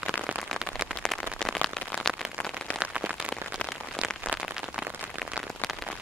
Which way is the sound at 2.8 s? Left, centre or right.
Centre.